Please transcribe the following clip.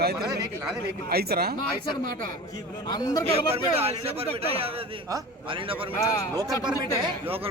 అదే వెహికల్. ఐసరా? మాట అందరు. లోకల్ పర్మిటే. లోకల్.